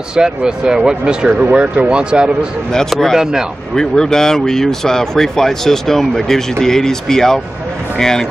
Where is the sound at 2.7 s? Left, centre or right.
Centre.